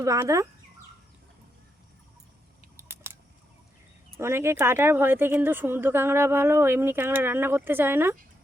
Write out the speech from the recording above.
বাঁধা। অনেকে কাটার ভয়তে কিন্তু সমুদ্র কাঁকড়া ভালো এমনি কাঁকড়া রান্না করতে চায় না।